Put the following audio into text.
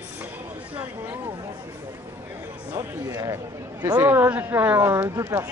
C'est rigolo, au moins c'est ça. Non, puis Ah voilà, j'ai fait rire deux personnes.